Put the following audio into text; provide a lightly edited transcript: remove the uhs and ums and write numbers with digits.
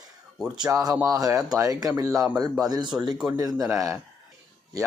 உற்சாகமாக தயக்கமில்லாமல் பதில் சொல்லிக் கொண்டிருந்தன.